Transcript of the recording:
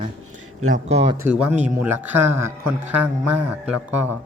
แล้วก็ถือว่ามีมูลค่าค่อนข้างมาก แล้วก็